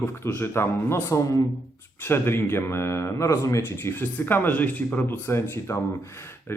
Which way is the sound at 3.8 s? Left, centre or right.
Left.